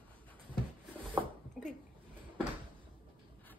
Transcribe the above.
Okay.